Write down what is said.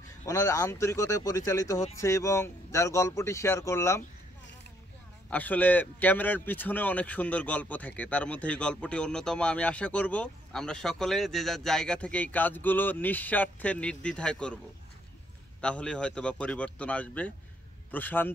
ওনার আন্তরিকতায় পরিচালিত হচ্ছে এবং যার গল্পটি শেয়ার করলাম, আসলে ক্যামেরার পিছনে অনেক সুন্দর গল্প থাকে, তার মধ্যে এই গল্পটি অন্যতম। আমি আশা করব আমরা সকলে যে যার জায়গা থেকে এই কাজগুলো নিঃস্বার্থে নির্দ্বিধায় করব, তাহলেই হয়তো বা পরিবর্তন আসবে। প্রশান্তি।